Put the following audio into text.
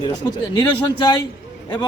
নিরসন চাই। এবং।